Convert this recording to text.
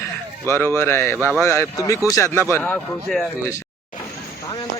बरोबर आहे बाबा, तुम्ही खुश आहात ना पण? खुश आहे. खुश.